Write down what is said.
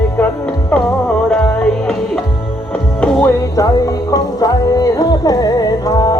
กั๋นต่อได้ ด้วยใจ๋ของใจ๋หื้อแท้ทา